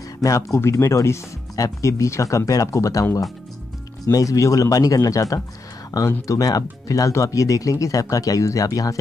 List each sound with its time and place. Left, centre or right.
0.2 s speech: left
4.1 s speech: left